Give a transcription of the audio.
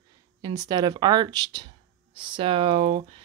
instead of arched. So